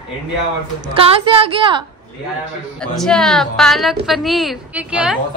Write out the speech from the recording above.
India versus कहाँ से आ गया? अच्छा पालक पनीर। ये क्या है?